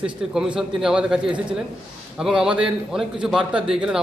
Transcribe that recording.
ST commission তিনি আমাদের কাছে এসেছিলেন এবং আমাদের অনেক কিছু বার্তা দিয়ে গেলেন।